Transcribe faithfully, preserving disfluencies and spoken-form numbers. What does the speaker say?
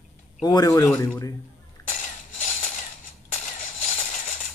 ওরে ওরে ওরে ওরে।